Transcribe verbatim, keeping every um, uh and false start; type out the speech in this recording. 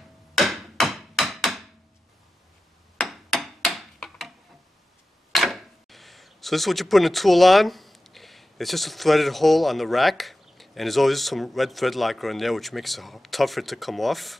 So this is what you put the tool on. It's just a threaded hole on the rack, and there's always some red thread locker in there, which makes it tougher to come off.